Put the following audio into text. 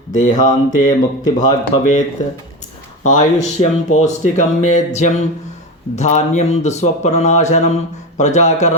దేహాంతే ముక్తిభాగ్ భవేత్. ఆయుష్యం పౌష్టికం మేధ్యం ధాన్యం దుస్వప్ననాశనం ప్రజాకర.